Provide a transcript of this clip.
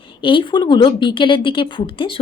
এই ফুলগুলো বিকেলের দিকে ফুটতে।